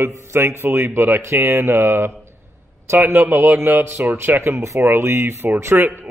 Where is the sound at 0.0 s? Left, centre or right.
Right.